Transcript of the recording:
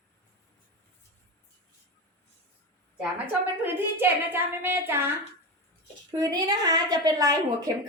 จ้ามาชมเป็นผืนที่7นะจ๊ะแม่แม่ๆจ๋า ผืนนี้นะคะจะเป็นลายหัวเข็ม